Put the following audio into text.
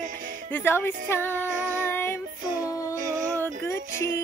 There's always time for good cheer.